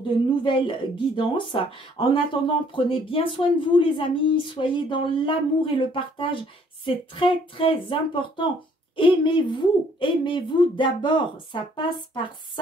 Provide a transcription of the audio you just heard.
De nouvelles guidances. En attendant, prenez bien soin de vous les amis, soyez dans l'amour et le partage, c'est très très important. Aimez-vous, aimez-vous d'abord, ça passe par ça.